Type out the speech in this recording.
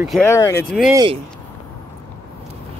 Karen, it's me.